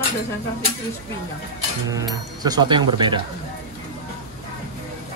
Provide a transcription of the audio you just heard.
Ada sensasi crispy-nya. Sesuatu yang berbeda.